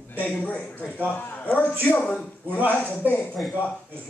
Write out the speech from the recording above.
Begging bread, praise God. Our children will not have to beg, praise God, as